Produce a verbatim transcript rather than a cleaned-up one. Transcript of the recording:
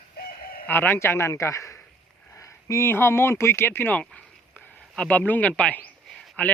อ่าหลังจากนั้นก็ มีฮอร์โมนปุ๋ยเกตพี่น้อง เอาบำรุงกันไป